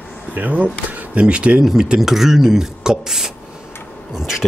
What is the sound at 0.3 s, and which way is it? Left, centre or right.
Speech, right.